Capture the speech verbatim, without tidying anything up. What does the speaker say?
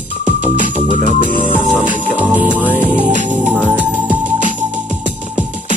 Would I be? Cause I make it on my mind.